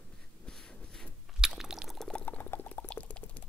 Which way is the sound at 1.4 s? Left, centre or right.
Centre.